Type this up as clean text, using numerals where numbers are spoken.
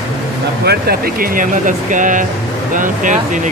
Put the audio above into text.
La puerta pequeña Madagascar, Tánger, Senegal.